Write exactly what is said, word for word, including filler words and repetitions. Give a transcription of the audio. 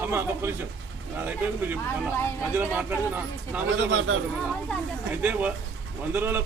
అమ్మ, ఒక్క నిమిషం, నాది అయిపోయింది, నువ్వు చెప్పు. మళ్ళా మధ్యలో మాట్లాడితే నా నా మధ్యలో మాట్లాడు మళ్ళా. అయితే వ- వంద రోజుల.